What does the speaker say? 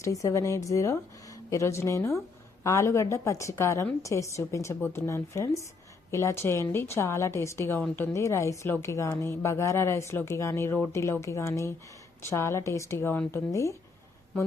3780. ఈరోజు నేను ఆలుగడ్డ పచ్చికారం చేసి చూపించబోతున్నాను ఫ్రెండ్స్. ఇలా చేయండి, చాలా టేస్టీగా ఉంటుంది. రైస్లోకి కానీ, బగారా రైస్లోకి కానీ, రోటీలోకి కానీ చాలా టేస్టీగా ఉంటుంది.